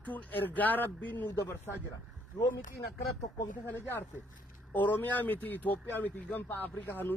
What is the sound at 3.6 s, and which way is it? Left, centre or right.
Speech, left.